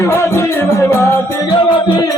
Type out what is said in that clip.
वाटी, वाटी ग वाटी.